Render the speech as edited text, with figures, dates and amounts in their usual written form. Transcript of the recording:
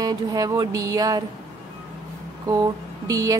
जो है वो DR को DS।